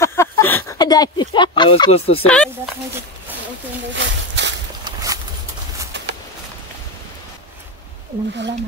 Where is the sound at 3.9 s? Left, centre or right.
Right.